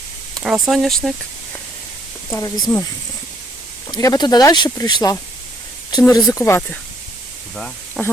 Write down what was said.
А соняшник? Зараз візьму. Я би туди далі прийшла. Чи не ризикувати? Куда?